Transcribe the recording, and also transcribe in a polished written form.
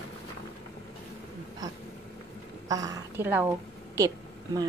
ผัก ป่าที่เราเก็บมา